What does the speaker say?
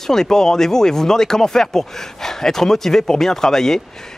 N'est pas au rendez-vous et vous vous demandez comment faire pour être motivé pour bien travailler.